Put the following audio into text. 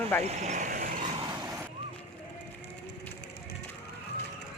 বাড়ি ফিরি।